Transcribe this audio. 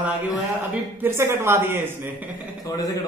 आगे हुआ है, अभी फिर से कटवा दिए इसने। थोड़े से।